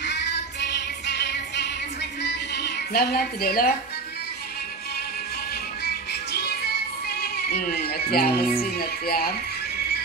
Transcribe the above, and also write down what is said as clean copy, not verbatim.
Lam lam ti leh la. A thiam asin a thiam.